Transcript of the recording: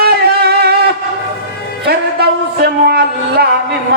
Ferdous Mualla.